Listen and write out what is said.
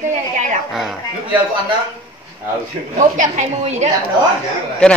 Cái chai lọc. À. Nước dơ của anh đó. 420 gì đó. Cái này.